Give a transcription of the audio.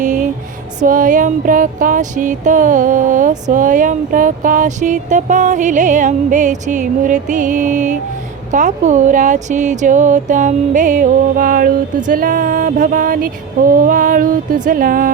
स्वयंप्रकाशित स्वयंप्रकाशित पाहिले अंबेची मूर्ती. कापुराची ज्योत अंबे ओवाळू तुझला, भवानी ओवाळू तुझला.